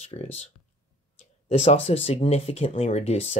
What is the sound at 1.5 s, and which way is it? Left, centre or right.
Speech, left.